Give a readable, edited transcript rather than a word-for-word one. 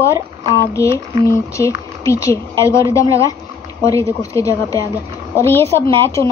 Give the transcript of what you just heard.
ऊपर आगे नीचे पीछे एल्गोरिदम लगा और ये देखो उसके जगह पे आ गया। और ये सब मैच होना।